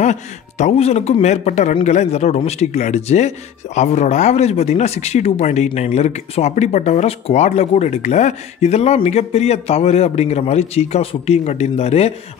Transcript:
1000க்கும் மேற்பட்ட ரன்களை இந்த தடவை டொமஸ்டிக்கில் அடித்து அவரோட ஆவரேஜ் பார்த்தீங்கன்னா 62.89 இருக்குது. ஸோ அப்படிப்பட்டவரை ஸ்குவாடில் கூட எடுக்கல. இதெல்லாம் மிகப்பெரிய தவறு அப்படிங்கிற மாதிரி சீக்கா சுட்டியும் காட்டியிருந்தார்.